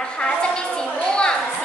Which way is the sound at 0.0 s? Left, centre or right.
Centre.